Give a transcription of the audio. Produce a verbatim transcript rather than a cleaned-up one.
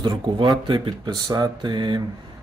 Роздрукувати, підписати.